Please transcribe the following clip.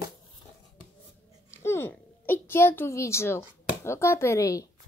I can't video. Look up.